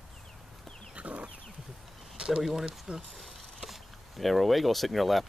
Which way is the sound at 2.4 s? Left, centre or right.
Centre.